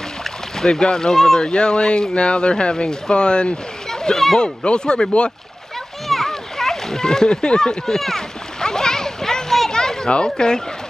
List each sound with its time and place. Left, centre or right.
0.7 s speech: centre
1.4 s speech: left
3.9 s speech: centre
4.4 s speech: left
6.0 s splash: centre; by 7.7 s left
7.8 s a sound: centre
9.7 s children playing: centre
10.1 s speech: centre